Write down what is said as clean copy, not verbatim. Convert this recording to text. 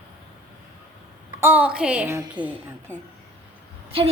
โอเค โอเค โอเค แค่นี้.